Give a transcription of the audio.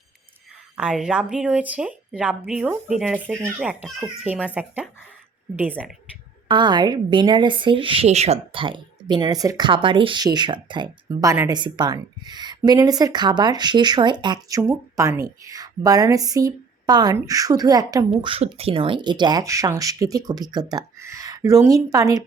আর রাবড়ি রয়েছে, রাবড়িও বেনারসের কিন্তু একটা খুব ফেমাস একটা ডেজার্ট। আর বেনারসের শেষ অধ্যায়, বেনারসের খাবারের শেষ অধ্যায়, বানারসি পান। বেনারসের খাবার শেষ হয় এক চুমুক পানে। বারাণসী পান শুধু একটা মুখশুদ্ধি নয়, এটা এক সাংস্কৃতিক অভিজ্ঞতা। রঙিন পানের।